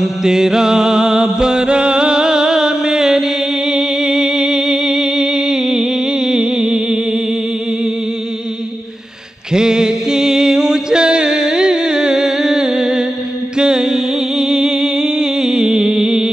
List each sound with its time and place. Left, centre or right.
0.0 s music: centre
6.6 s a sound: centre
9.5 s music: centre